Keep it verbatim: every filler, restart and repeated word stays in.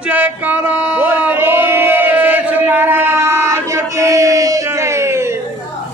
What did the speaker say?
जयकारा बोल महाराज की जय।